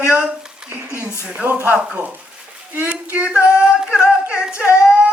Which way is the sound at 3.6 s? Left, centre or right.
Centre.